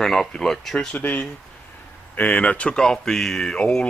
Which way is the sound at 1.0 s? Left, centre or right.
Left.